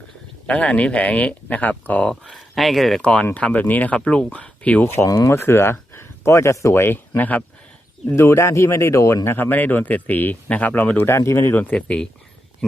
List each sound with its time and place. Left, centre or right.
0.4 s speech: centre
2.3 s speech: centre
3.0 s speech: centre
5.0 s speech: left
7.2 s speech: left
8.1 s speech: left
9.2 s speech: left
11.3 s speech: left
11.6 s speech: left